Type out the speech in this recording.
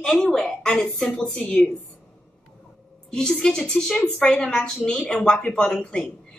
Anywhere, and it's simple to use. You just get your tissue and spray the amount you need and wipe your bottom clean.